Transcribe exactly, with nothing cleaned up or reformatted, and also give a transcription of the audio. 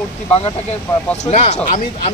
মূর্তি ভাঙাটাকে প্রশ্রয় দিচ্ছ? আমি।